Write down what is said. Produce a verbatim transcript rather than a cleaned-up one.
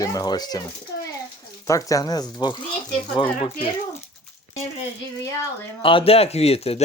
Тими гостями. Так тягни з двох, Квіти з двох боків. фотографірую. Вони вже зів'яли. А де квіти? Де?